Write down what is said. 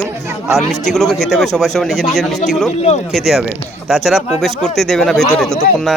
আর মিষ্টিগুলোকে খেতে হবে, সবাই সবাই নিজের নিজের মিষ্টিগুলো খেতে হবে। তাছাড়া প্রবেশ করতে দেবে না ভেতরে ততক্ষণ না।